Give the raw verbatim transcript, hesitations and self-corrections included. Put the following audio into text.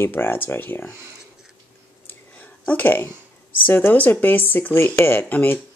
Brads right here. Okay, so those are basically it. I mean,